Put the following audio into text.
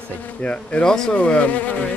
Yeah, it also.